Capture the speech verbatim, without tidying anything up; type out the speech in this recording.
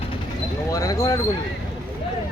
ఒకరనుకోవాలనుకుంది.